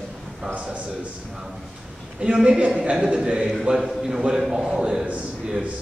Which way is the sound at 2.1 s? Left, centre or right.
Centre.